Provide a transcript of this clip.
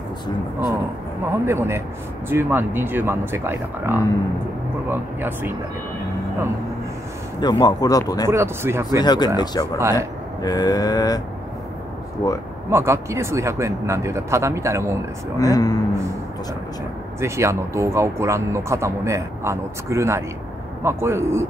するんだね。うん。まあほんでもね、10万、20万の世界だから、これは安いんだけどね。でもまあこれだとね、これだと数百円。数百円できちゃうからね。へえ、すごい。まあ楽器で数百円なんて言うたらタダみたいなもんですよね。確かに確かに。ぜひ動画をご覧の方もね、作るなり、まあこういう